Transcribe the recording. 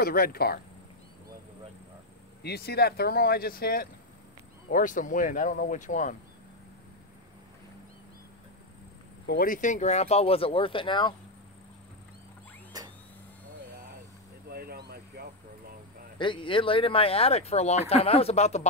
Or the red car? The red car. Do you see that thermal I just hit? Or some wind. I don't know which one. But what do you think, Grandpa? Was it worth it now? Oh, yeah. It laid on my shelf for a long time. It laid in my attic for a long time. I was about to buy.